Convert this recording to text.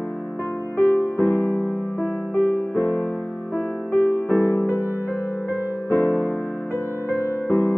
(no speech)